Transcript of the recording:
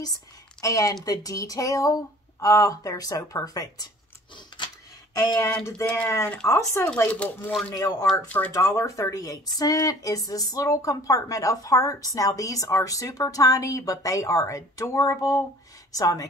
And the detail, oh, they're so perfect. And then also labeled more nail art for $1.38 is this little compartment of hearts. Now these are super tiny, but they are adorable. So I'm